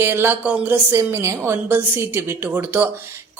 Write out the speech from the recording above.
കേരള കോൺഗ്രസ് എമ്മിന് 9 സീറ്റ് വിട്ടുകൊടുത്തു.